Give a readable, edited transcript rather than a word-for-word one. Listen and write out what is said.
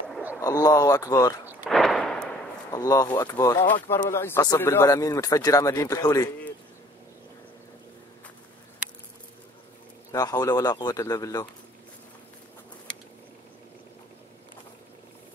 الله أكبر، الله أكبر، الله أكبر والعزة. قصف بالبراميل المتفجرة على مدينة الحولة. لا حول ولا قوة إلا بالله.